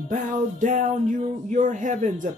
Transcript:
Bow down your heavens.